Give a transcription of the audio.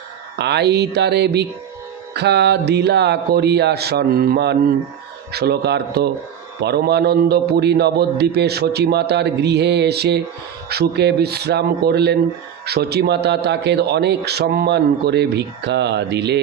I তারে ভিক্ষা দিলা করিয়া সম্মান। শ্লোকার্থ, পরমানন্দপুরী নবদ্বীপে শচীমাতার গৃহে এসে সুখে বিশ্রাম করলেন। শচীমাতা তাকে অনেক সম্মান করে ভিক্ষা দিলেন।